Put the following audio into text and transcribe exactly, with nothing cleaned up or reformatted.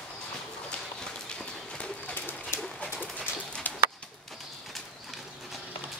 (no speech)